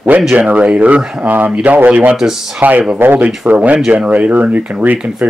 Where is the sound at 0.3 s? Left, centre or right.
Right.